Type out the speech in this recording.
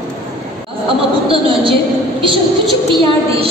Ama bundan önce bir şöyle küçük bir yer değiştirmek.